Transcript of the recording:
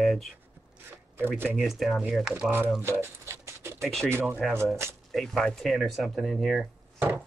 Edge. Everything is down here at the bottom, but make sure you don't have a 8x10 or something in here.